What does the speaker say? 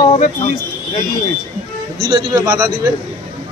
হবে, police ready হয়েছে। দিবে দিবে, বাধা দিবে।